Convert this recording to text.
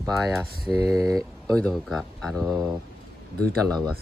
বায় আছে, ওই দেখউক্কা, আরো দুইটা লাউ আছে।